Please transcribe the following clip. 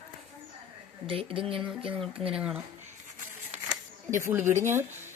ഇതിങ്ങനെ നോക്കിയാൽ നിങ്ങൾക്ക് ഇങ്ങനെ കാണാം. ഇതിന്റെ ഫുൾ വീഡിയോ ഞാൻ.